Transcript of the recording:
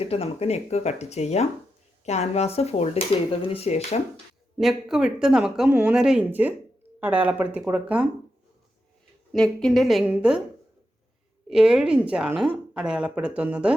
എന്നിട്ട് നമുക്ക് neck cut ചെയ്യാം. ക്യാൻവാസ് ഫോൾഡ് ചെയ്തതിന് ശേഷം നെക്ക് വിട്ട് നമുക്ക് 3.5 ഇഞ്ച് അടയാളപ്പെടുത്തി കൊടുക്കാം. നെക്കിന്റെ ലെങ്ത് 7 ഇഞ്ചാണ് അടയാളപ്പെടുത്തുന്നത്.